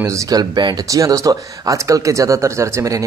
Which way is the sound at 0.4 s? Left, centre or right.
Right.